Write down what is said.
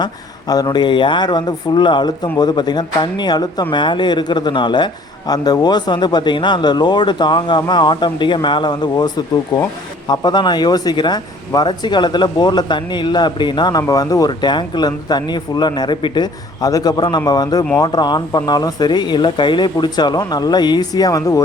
அதனுடைய ஏர் வந்து ஃபுல்லாக அழுத்தும் போது பார்த்திங்கன்னா தண்ணி அழுத்தம் மேலே இருக்கிறதுனால அந்த ஓஸ் வந்து பார்த்திங்கன்னா அந்த லோடு தாங்காமல் ஆட்டோமேட்டிக்காக மேலே வந்து ஓஸு தூக்கும். அப்போ தான் நான் யோசிக்கிறேன், வறட்சி காலத்தில் போரில் தண்ணி இல்லை அப்படின்னா நம்ம வந்து ஒரு டேங்க்லேருந்து தண்ணியை ஃபுல்லாக நிரப்பிட்டு அதுக்கப்புறம் நம்ம வந்து மோட்ரு ஆன் பண்ணாலும் சரி, இல்லை கையிலே பிடிச்சாலும் நல்லா ஈஸியாக வந்து.